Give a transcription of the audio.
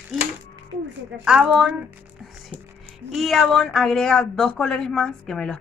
Y Avon, sí. Y Avon agrega dos colores más que me los